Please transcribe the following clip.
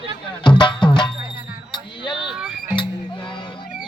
இயல்.